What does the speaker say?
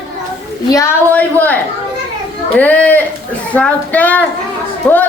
Ia woi pwe. E, sate, o.